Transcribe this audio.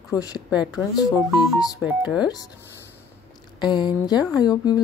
Crochet patterns for baby sweaters. And yeah, I hope you will